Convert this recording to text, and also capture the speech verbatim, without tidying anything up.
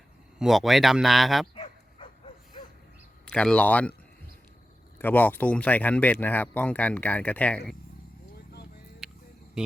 หมวกไว้ดำนาครับ กันร้อน กระบอกซูมใส่คันเบ็ดนะครับ ป้องกันการกระแทก